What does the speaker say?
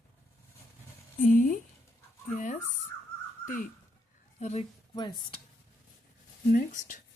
E S T, request. Next.